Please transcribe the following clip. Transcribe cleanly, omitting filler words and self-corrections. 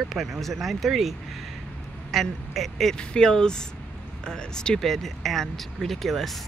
Appointment was at 9:30. And it feels stupid and ridiculous.